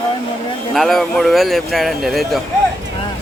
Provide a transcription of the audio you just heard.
43,000 చెప్పినాడండి రైతు.